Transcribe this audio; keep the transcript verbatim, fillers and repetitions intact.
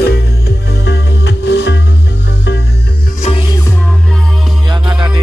Yang ada di